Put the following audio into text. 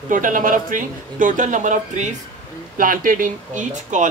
Total number of tree, total number of trees planted in each column.